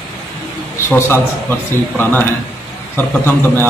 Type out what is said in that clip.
100 साल वर्ष से भी पुराना है। सर्वप्रथम तो मैं